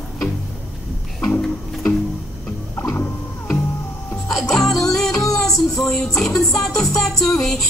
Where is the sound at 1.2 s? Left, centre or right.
Left.